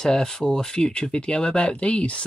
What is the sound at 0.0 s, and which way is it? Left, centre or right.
Speech, centre.